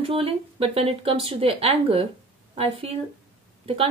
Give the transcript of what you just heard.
Controlling, but when it comes to their anger, I feel they can't.